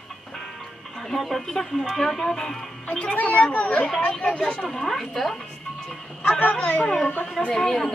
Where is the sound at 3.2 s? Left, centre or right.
Left.